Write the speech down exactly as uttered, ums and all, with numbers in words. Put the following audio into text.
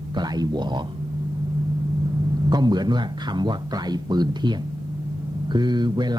ไกลหวอ ก็เหมือนว่าคำว่าไกลปืนเที่ยง คือเวลา